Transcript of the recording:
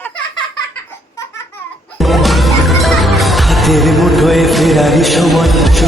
হাতের মুঠোয় ফেরারি সময়।